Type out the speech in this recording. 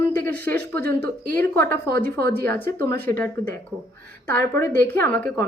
থেকে শেষ পর্যন্ত এর কটা ফজি ফজি আছে তোমরা সেটা একটু দেখো, তারপরে দেখে আমাকে।